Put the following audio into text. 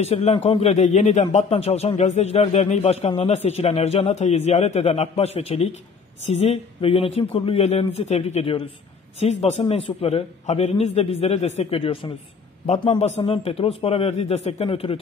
Gerçekleştirilen kongrede yeniden Batman Çalışan Gazeteciler Derneği Başkanlığı'na seçilen Ercan Atay'ı ziyaret eden Akbaş ve Çelik, sizi ve yönetim kurulu üyelerinizi tebrik ediyoruz. Siz basın mensupları haberinizle bizlere destek veriyorsunuz. Batman basınının Petrolspor'a verdiği destekten ötürü